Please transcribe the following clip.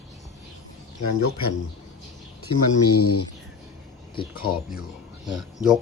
งานยกแผ่น ที่มันมี ติดขอบอยู่นะยก